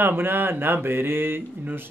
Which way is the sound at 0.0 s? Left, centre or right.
Right.